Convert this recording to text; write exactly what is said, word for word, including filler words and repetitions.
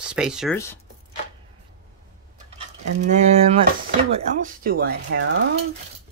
Spacers. And then let's see, what else do I have?